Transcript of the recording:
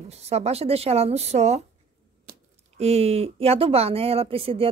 Só basta deixar ela no sol e adubar, né? Ela precisa de